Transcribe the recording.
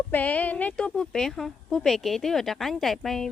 Pem, neb tuaj puag pem ho, puag pem kev twb yuav rov qab ncaim pais.